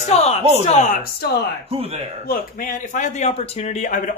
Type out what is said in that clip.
Stop, stop, stop. Who there? Look, man, if I had the opportunity, I would